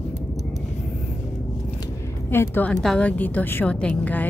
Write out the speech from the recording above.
Ito, ang tawag dito, Shotengai.